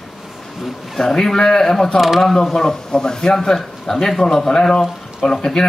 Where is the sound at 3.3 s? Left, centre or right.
Centre.